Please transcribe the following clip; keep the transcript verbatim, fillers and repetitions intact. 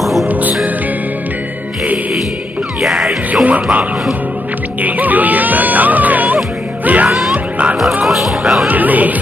Goed. Hé, jij jongeman. Ik wil je bedanken. Ja, maar dat kost je wel je leven.